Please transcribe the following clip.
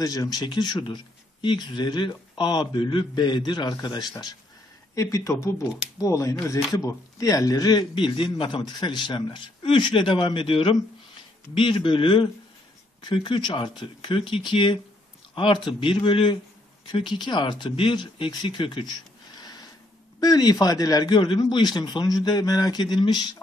Yazacağım şekil şudur. X üzeri a bölü b'dir arkadaşlar. Epitopu bu. Bu olayın özeti bu. Diğerleri bildiğin matematiksel işlemler. 3 ile devam ediyorum. 1 bölü kök 3 artı kök 2 artı 1 bölü kök 2 artı 1 eksi kök 3. Böyle ifadeler gördüğümüz bu işlemin sonucu da merak edilmiş.